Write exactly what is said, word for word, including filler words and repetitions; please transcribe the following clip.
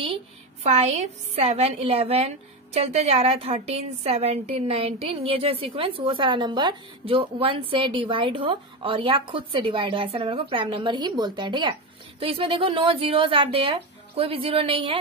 Five, seven, eleven चलते जा रहा है, thirteen, seventeen, nineteen, ये जो सीक्वेंस वो सारा नंबर जो वन से डिवाइड हो और या खुद से डिवाइड हो, ऐसा नंबर को प्राइम नंबर ही बोलते हैं, ठीक है। तो इसमें देखो no zeros are there, कोई भी जीरो नहीं है।